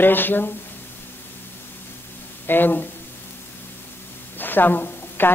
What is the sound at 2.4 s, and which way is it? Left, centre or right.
Speech, left.